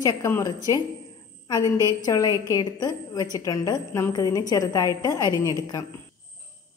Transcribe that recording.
ചക്ക മുറിച്ച് അതിന്റെ ചുളയൊക്കെ എടുത്ത് വെച്ചിട്ടുണ്ട്. നമുക്കിതിനെ ചെറുതായിട്ട് അരിഞ്ഞെടുക്കാം.